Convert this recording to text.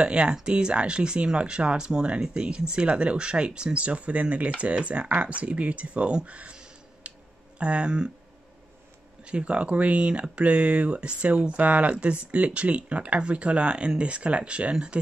But yeah, these actually seem like shards more than anything. You can see like the little shapes and stuff within the glitters. They're absolutely beautiful. So you've got a green, a blue, a silver, like there's literally like every colour in this collection.